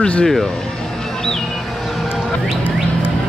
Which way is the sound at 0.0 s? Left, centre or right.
Centre.